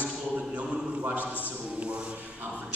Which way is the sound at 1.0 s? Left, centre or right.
Right.